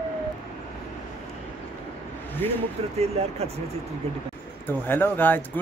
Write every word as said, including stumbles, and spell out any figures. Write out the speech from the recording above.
बिना मुफ्त तेल यार खर्च नहीं चाहिए गड्डी। तो hello guys, good.